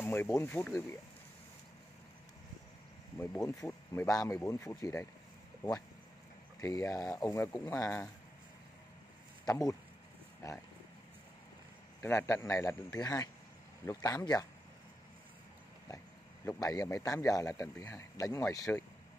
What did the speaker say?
14 phút quý vị ạ. 14 phút, 13, 14 phút gì đấy, đúng không? Thì ông ấy cũng tắm bùn. Đấy. Tức là trận này là trận thứ hai, lúc 8 giờ. Đấy. Lúc 7 giờ mấy 8 giờ là trận thứ hai, đánh ngoài sơi.